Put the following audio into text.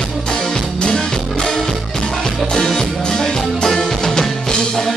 Una cumbia para que todos sigan bailando.